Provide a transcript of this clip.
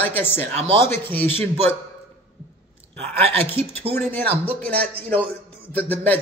Like I said, I'm on vacation, but I keep tuning in. I'm looking at, you know, the Mets.